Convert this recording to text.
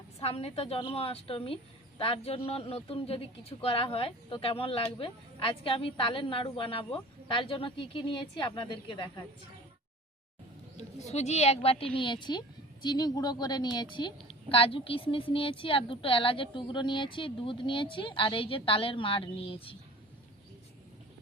সামনে তো জন্মাষ্টমী, তার জন্য নতুন যদি কিছু করা হয় তো কেমন লাগবে। আজকে আমি তালের নাড়ু বানাবো, তার জন্য কি কি নিয়েছি আপনাদেরকে দেখাচ্ছি। সুজি এক বাটি নিয়েছি, চিনি গুঁড়ো করে নিয়েছি, কাজু কিশমিশ নিয়েছি, আর দুটো এলাচের টুকরো নিয়েছি, দুধ নিয়েছি, আর এই যে তালের মাড় নিয়েছি।